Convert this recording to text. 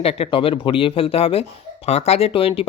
একটা টবের ভরিয়ে ফেলতে হবে। ফাঁকা যে 20।